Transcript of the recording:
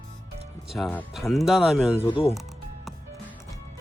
자, 단단하면서도.